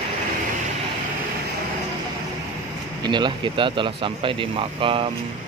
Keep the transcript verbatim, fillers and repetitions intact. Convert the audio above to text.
Inilah kita telah sampai di makam.